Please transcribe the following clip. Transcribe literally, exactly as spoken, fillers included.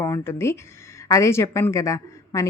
బాగుంటుంది. అదే చెప్పాను కదా, మనకి.